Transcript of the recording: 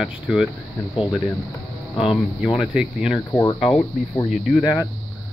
To it and fold it in. You want to take the inner core out before you do that.